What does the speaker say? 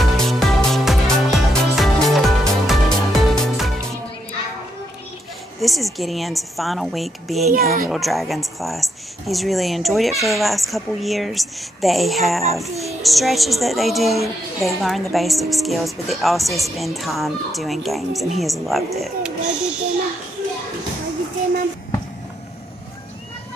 This is Gideon's final week being in a Little Dragons class. He's really enjoyed it for the last couple years. They have stretches that they do. They learn the basic skills, but they also spend time doing games, and he has loved it.